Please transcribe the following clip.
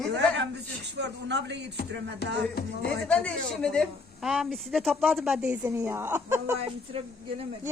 Ben bir kış vardı, ona bile yetiştiremedi. Neyse ben de yetişemedim. Ha, size topladım ben teyzeni ya. Vallahi bitire gelemedim.